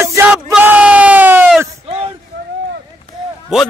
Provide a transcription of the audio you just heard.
शाबाश। बहुत।